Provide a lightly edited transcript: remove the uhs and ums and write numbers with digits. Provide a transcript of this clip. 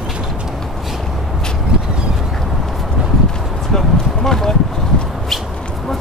Let's go. Come on, bud. Come on.